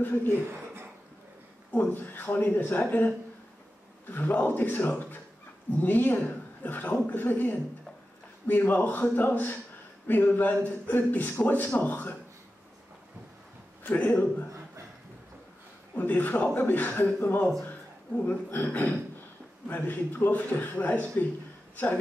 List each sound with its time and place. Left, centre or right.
0.0 s a man's voice: left
1.7 s a man's voice: left
4.1 s a man's voice: left
13.8 s a man's voice: left
16.0 s a man's voice: left